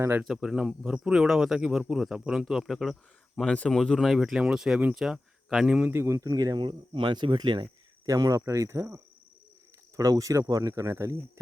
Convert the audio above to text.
लाईटचा परिणाम भरपूर एवढा होता की भरपूर होता, परंतु आपल्याकडं माणसं मजूर नाही भेटल्यामुळं, सोयाबीनच्या काढणीमध्ये गुंतून गेल्यामुळं माणसं भेटले नाही, त्यामुळं आपल्याला इथं थोडा उशिरा फवारणी करण्यात आली.